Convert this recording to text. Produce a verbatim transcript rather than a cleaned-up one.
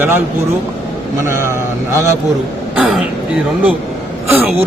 జలాల్పూరు, మన నాగాపూరు, ఈ రెండు.